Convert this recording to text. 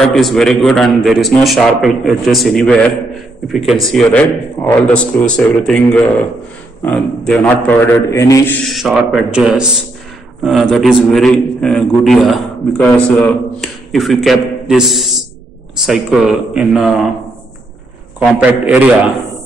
Is very good and there is no sharp edges anywhere. If you can see, right, all the screws, everything, they have not provided any sharp edges. That is very good here, because if you kept this cycle in a compact area,